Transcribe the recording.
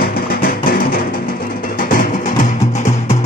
(no speech)